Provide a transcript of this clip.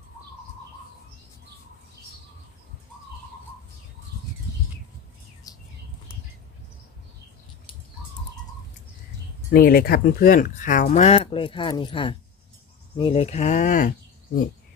นี่เลยค่ะเพื่อนๆ ขาวมากเลยค่ะ นี่ค่ะ นี่เลยค่ะ นี่